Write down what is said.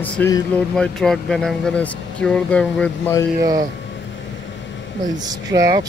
See, load my truck, then I'm gonna secure them with my straps.